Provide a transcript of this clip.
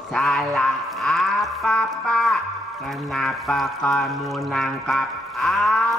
Salah apa, Pak? Kenapa kamu nangkap